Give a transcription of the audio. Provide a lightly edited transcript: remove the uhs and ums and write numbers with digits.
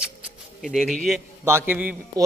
ये देख लीजिए। बाकी भी।